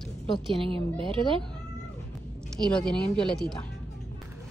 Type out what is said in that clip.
Los tienen en verde y lo tienen en violetita.